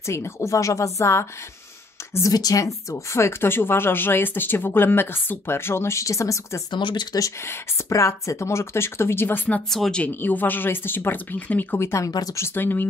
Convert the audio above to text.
Uważa Was za zwycięzców. Ktoś uważa, że jesteście w ogóle mega super, że odnosicie same sukcesy. To może być ktoś z pracy, to może ktoś, kto widzi Was na co dzień i uważa, że jesteście bardzo pięknymi kobietami, bardzo przystojnymi.